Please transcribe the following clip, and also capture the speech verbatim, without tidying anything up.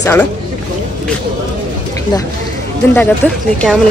ആണ്. ഇതാ ഇതിന്റെ അകത്ത് ക്യാമൽ.